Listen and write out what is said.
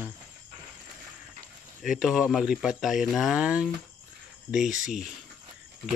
Ito ho, magripat tayo ng daisy.